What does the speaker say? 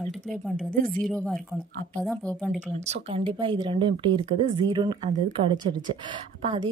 Multiply பண்ணுறது ஜீரோவாக இருக்கணும். அப்போ தான் பர்பண்டிகுலர். ஸோ கண்டிப்பாக இது ரெண்டும் எப்படி இருக்குது? ஜீரோன்னு அது கிடச்சிருச்சு. அப்போ அதே.